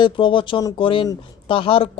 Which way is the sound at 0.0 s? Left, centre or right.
Left.